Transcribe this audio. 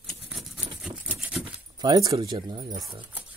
फ्रायच करूची आहेत ना जास्त.